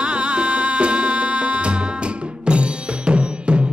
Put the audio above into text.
(no speech)